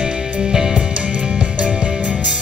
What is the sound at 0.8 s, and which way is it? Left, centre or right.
Music, right.